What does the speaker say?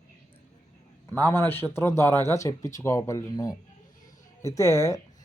నామనక్షత్రం ద్వారాగా చెప్పించుకోవలెను. అయితే.